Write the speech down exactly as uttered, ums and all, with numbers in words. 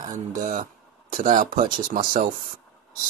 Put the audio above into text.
And uh, today I purchased myself.